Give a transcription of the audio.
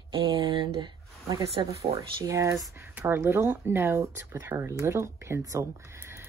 And like I said before, she has her little note with her little pencil.